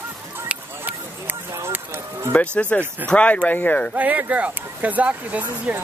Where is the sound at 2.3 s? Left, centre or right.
Centre.